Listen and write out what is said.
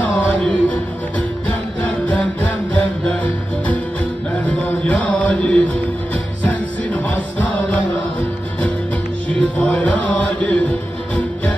Ali, dem dem dem dem dem dem. Merdan ya Ali, sensin hastalara şifa ya Ali.